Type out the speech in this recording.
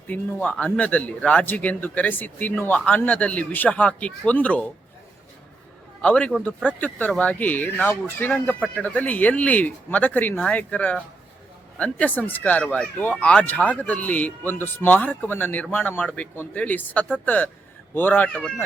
ತಿನ್ನುವ ಅನ್ನದಲ್ಲಿ, ರಾಜಿಗೆಂದು ಕರೆಸಿ ತಿನ್ನುವ ಅನ್ನದಲ್ಲಿ ವಿಷ ಹಾಕಿ ಕೊಂದ್ರು. ಅವರಿಗೊಂದು ಪ್ರತ್ಯುತ್ತರವಾಗಿ ನಾವು ಶ್ರೀರಂಗಪಟ್ಟಣದಲ್ಲಿ ಎಲ್ಲಿ ಮದಕರಿ ನಾಯಕರ ಅಂತ್ಯ ಸಂಸ್ಕಾರವಾಯಿತು ಆ ಜಾಗದಲ್ಲಿ ಒಂದು ಸ್ಮಾರಕವನ್ನು ನಿರ್ಮಾಣ ಮಾಡಬೇಕು ಅಂತೇಳಿ ಸತತ ಹೋರಾಟವನ್ನು.